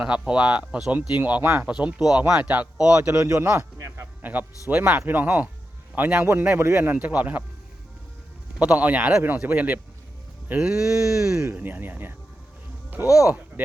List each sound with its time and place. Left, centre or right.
0.0 s a man's voice: centre
1.7 s speech: centre
3.2 s speech: right
3.8 s a sound: right
4.2 s a man's voice: right
8.5 s a man's voice: centre
11.3 s a man's voice: right